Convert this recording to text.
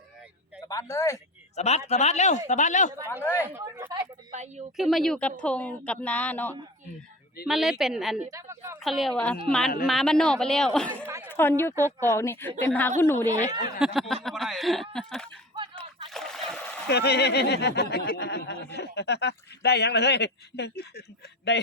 สะบัดเลย สะบัดสะบัดเร็วสะบัดเร็ว สะบัดเลย คือมาอยู่กับธงกับน้าเนาะ มันเลยเป็นอันเขาเรียกว่าหมาบ้านนอกไปแล้ว ตอนอยู่กกอกนี่เป็นหมาคุณหนูเด้ ได้ยังเลย ได้